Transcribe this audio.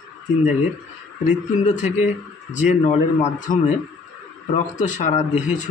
3 দাগের হৃৎপিণ্ড থেকে যে নলের মাধ্যমে রক্ত সারা দেহে।